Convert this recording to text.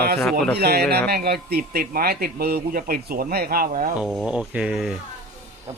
ชนะ สวน คนละ ที่ไร ครึ่งด้วยครับ นะแม่งก็ติดไม้ติดมือกูจะปิดสวนไม่ให้เข้าแล้ว โอ้โอเค